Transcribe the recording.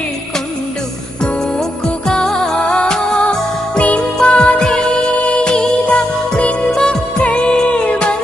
കൊണ്ടു നോക്കുക. നിൻ പാതേ ഇതാ നിൻ മക്കൾ.